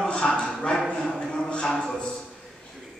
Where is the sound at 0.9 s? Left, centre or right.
Centre.